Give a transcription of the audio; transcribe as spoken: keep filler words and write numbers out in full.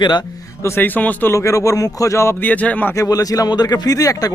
লোকেরা, তো সেই সমস্ত লোকের ওপর মুখ্য জবাব দিয়েছে। মাকে বলেছিলাম ওদেরকে ফ্রিতে একটা।